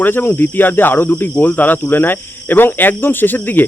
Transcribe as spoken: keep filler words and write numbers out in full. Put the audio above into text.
করেছে এবং দ্বিতীয়ার্ধে আরও দুটি গোল তারা তুলে নেয় এবং একদম শেষের দিকে।